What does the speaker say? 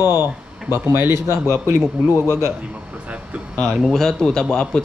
Berapa mileage dah? Berapa? 50 aku agak. 51. Ha, 51 tak buat apa.